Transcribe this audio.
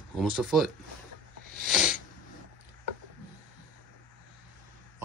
Almost a foot.